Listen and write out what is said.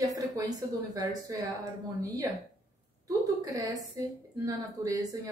A frequência do universo é a harmonia, tudo cresce na natureza em